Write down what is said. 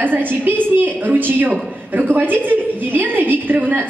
Казачьей песни «Ручеек». Руководитель Елена Викторовна.